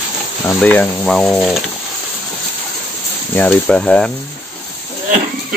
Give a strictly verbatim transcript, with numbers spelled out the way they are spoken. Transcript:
Nanti yang mau nyari bahan.